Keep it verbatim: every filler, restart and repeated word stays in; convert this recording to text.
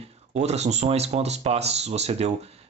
Outras funções, quantos passos você deu.